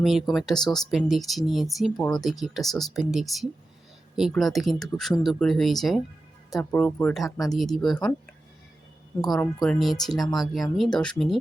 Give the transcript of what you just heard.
আমি এরকম একটা সসপ্যান ডেকচি নিয়েছি, বড় দেখি একটা সসপ্যান ডেকচি। এগুলাতে কিন্তু খুব সুন্দর করে হয়ে যায়। তারপর উপরে ঢাকনা দিয়ে দিব। এখন গরম করে নিয়েছিলাম আগে আমি 10 মিনিট।